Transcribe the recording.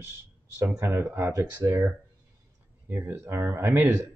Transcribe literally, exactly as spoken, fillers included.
Some kind of objects there. Here his arm. I made his